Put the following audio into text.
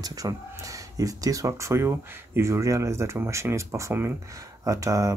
Section. If this worked for you, if you realize that your machine is performing at a